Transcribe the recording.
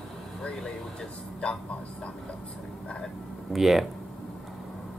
Really, it would just stuff my stomach up so bad. Yeah.